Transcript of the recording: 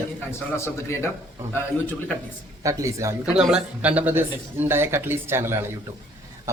Instagram Ashraf the creator, യൂട്യൂബിൽ കട്ട്ലീസ്. കട്ട്ലീസ്. ആ, YouTube നമ്മളെ കണ്ടം ബ്രദേഴ്സ് ഉണ്ടായ കട്ട്ലീസ് ചാനലാണ് യൂട്യൂബ്.